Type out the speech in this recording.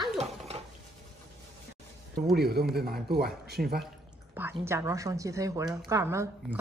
屋里有东西在哪里？不管，吃你饭。爸，你假装生气，他一会儿干什么？